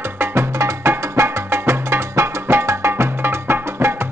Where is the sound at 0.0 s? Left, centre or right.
Right.